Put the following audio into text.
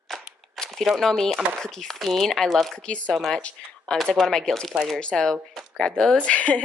If you don't know me, I'm a cookie fiend. I love cookies so much. It's like one of my guilty pleasures. So grab those.